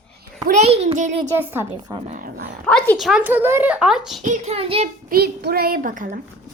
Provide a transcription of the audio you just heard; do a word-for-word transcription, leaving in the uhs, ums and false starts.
Burayı inceleyeceğiz tabii formalar. Hadi çantaları aç. İlk önce bir buraya bakalım.